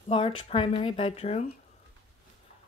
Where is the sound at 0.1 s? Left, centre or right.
Left.